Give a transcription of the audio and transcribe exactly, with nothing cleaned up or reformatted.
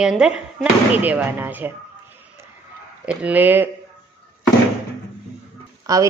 અંદર નાખી દેવાના છે. એટલે આવી.